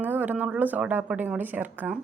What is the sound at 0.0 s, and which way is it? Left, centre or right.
Speech, centre.